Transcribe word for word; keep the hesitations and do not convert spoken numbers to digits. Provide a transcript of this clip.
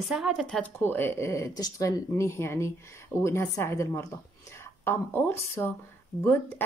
ساعدتها تكو تشتغل منيح يعني وإنها تساعد المرضى. I'm also good.